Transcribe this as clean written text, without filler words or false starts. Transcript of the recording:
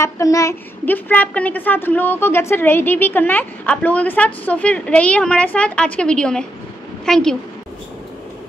Rap करना है। Gift wrap करने के साथ हम लोगों को get set ready भी करना है आप लोगों के साथ। सो फिर रहिए हमारे साथ आज के वीडियो में। Thank you.